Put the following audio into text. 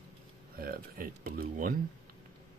I have a blue one.